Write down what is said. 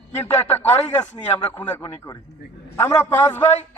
কিন্তু একটা কড়াই গাছ নিয়ে আমরা খুনাখুনি করি। আমরা পাঁচ ভাই।